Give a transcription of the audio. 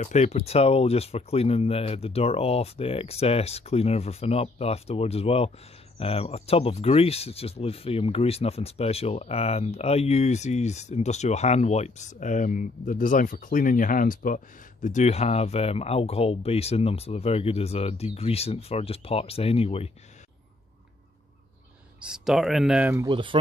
A paper towel just for cleaning the dirt off, the excess, cleaning everything up afterwards as well. A tub of grease, it's just lithium grease, nothing special. And I use these industrial hand wipes. They're designed for cleaning your hands, but they do have alcohol base in them, so they're very good as a degreasant for just parts anyway. Starting with the front.